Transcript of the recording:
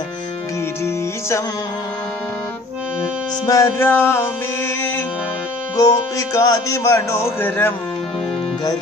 Girisham Smarami Gopikadi Manoharam.